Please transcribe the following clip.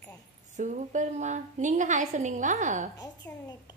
சூப்பர்மா. நீங்க ஹாய் சொன்னீங்களா?